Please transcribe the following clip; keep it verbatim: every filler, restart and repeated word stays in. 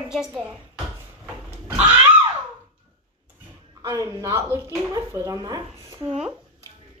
Just there. Ah! I'm not licking my foot on that. Hmm?